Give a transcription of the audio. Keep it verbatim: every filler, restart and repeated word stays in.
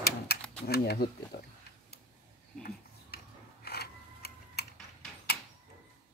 Cuman Yahud gitu.